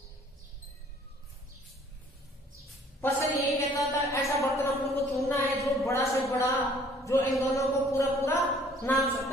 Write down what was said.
प्रश्न यही कहता था ऐसा बर्तन अपन को चुनना है जो बड़ा से बड़ा, जो इन दोनों को पूरा पूरा नाप सकता।